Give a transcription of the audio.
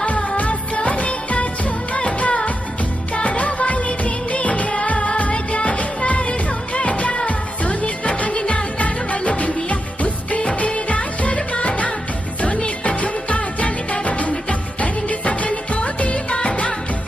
सोने का झुमका, तारों वाली बिंदिया, जालीदार घूंघटा। सोने का कंगना, तारों वाली बिंदिया, उस पे तेरा शर्माना। सोने का झुमका, जालीदार घूंघटा, करेंगे सजन को दीवाना।